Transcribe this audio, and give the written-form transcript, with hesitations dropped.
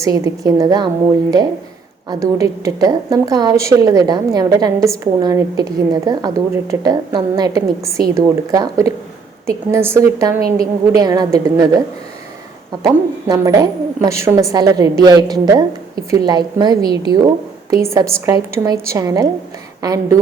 ചെയ്തിരിക്കുന്നത് അമൂലിന്റെ. അതുകൂടി ഇട്ടിട്ട് നമുക്ക് ആവശ്യമുള്ളത് ഇടാം. ഞാൻ ഇവിടെ 2 സ്പൂണാണ് ഇട്ടിരിക്കുന്നത്. അതുകൂടി ഇട്ടിട്ട് നന്നായിട്ട് മിക്സ് ചെയ്ത് കൊടുക്കുക. ഒരു തിക്നെസ് കിട്ടാൻ വേണ്ടിയും കൂടിയാണ് അതിടുന്നത്. അപ്പം നമ്മുടെ മഷ്റൂം മസാല റെഡി ആയിട്ടുണ്ട്. If you like my video, please subscribe to my channel and do.